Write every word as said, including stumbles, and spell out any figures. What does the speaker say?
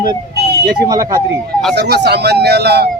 याची मला खात्री आहे. सर्वसामान्याला.